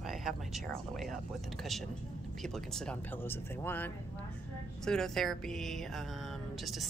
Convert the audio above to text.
I have my chair all the way up with the cushion. People can sit on pillows if they want. Fluidotherapy, just a